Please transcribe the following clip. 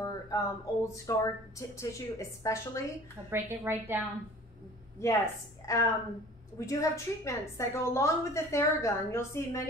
Old scar tissue especially. I'll break it right down. Yes. We do have treatments that go along with the Theragun. You'll see many